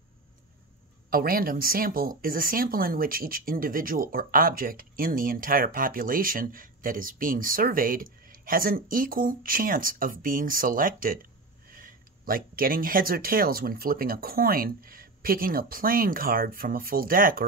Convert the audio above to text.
A random sample is a sample in which each individual or object in the entire population that is being surveyed has an equal chance of being selected. Like getting heads or tails when flipping a coin, picking a playing card from a full deck, or